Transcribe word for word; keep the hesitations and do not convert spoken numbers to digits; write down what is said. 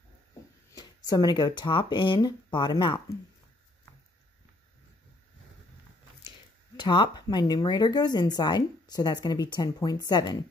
So I'm gonna go top in, bottom out. Top, my numerator goes inside, so that's gonna be ten point seven.